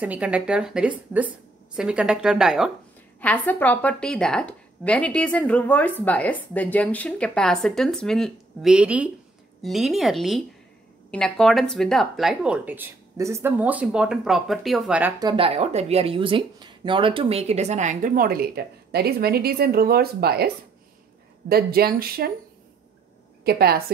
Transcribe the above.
Semiconductor, that is this semiconductor diode, has a property that when it is in reverse bias, the junction capacitance will vary linearly in accordance with the applied voltage. This is the most important property of varactor diode that we are using in order to make it as an angle modulator. That is, when it is in reverse bias, the junction capacitance